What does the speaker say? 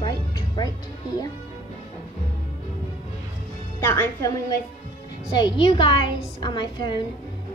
Right here that I'm filming with. So you guys on my phone.